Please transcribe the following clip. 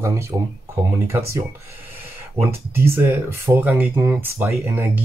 Vorrangig um Kommunikation. Und diese vorrangigen zwei Energien,